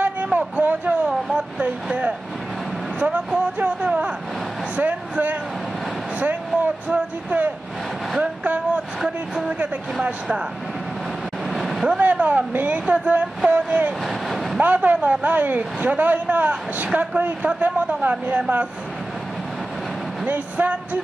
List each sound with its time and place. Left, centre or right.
0.0 s a sound: right
1.0 s speech: centre
3.5 s speech: right
8.2 s a sound: right
9.0 s speech: centre
11.5 s vehicle: centre
12.0 s speech: right
14.0 s vehicle: centre
14.6 s speech: right
20.2 s speech: right